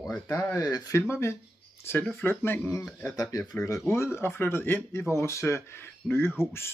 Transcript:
Der filmer vi selve flytningen, at der bliver flyttet ud og flyttet ind i vores nye hus.